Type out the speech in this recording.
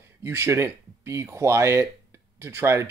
You shouldn't be quiet to try to